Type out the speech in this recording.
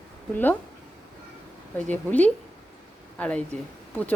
হুলো, ওই যে হুলি আর এই যে পুচো।